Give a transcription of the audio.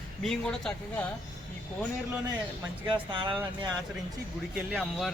మేము కూడా చక్కగా ఈ కోనేరులోనే మంచిగా స్నానాలన్నీ ఆచరించి గుడికి వెళ్ళి అమ్మవారి.